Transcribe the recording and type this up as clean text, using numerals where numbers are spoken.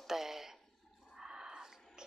네.